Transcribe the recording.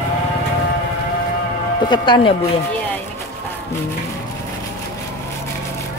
Itu ketan ya, Bu ya? Iya, ini ketan.